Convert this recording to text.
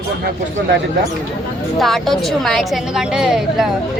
పుష్పం దాటిద్దా? దాటొచ్చు మ్యాక్స్, ఎందుకంటే ఇట్లా.